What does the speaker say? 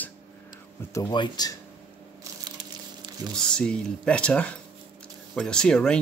With the white, you'll see better. Well, you'll see a rain.